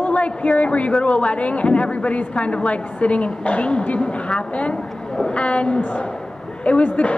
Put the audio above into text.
Like period where you go to a wedding and everybody's kind of like sitting and eating didn't happen, and it was the